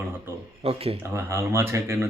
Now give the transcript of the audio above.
હતો. હવે હાલમાં છે કે નથી.